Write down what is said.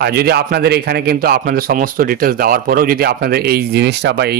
আর যদি আপনাদের এখানে কিন্তু আপনাদের সমস্ত ডিটেলস দেওয়ার পরেও যদি আপনাদের এই জিনিসটা বা এই